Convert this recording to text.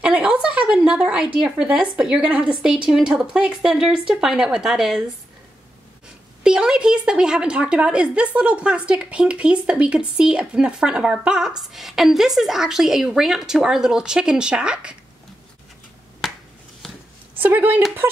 And I also have another idea for this, but you're gonna have to stay tuned till the Playextenders to find out what that is. The only piece that we haven't talked about is this little plastic pink piece that we could see from the front of our box. And this is actually a ramp to our little chicken shack. So we're going to push